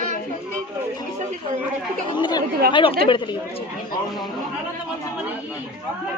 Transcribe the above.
ভাই, রক্ত বেরোতে লেগে পড়ছে।